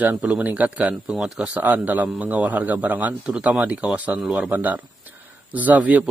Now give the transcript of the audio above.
Kerajaan perlu meningkatkan penguatkuasaan dalam mengawal harga barangan, terutama di kawasan luar bandar. Xavier.